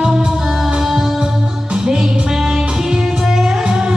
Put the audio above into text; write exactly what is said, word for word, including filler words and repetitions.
Định mệnh chia rẽ.